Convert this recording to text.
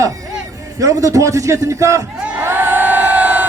여러분들 도와주시겠습니까?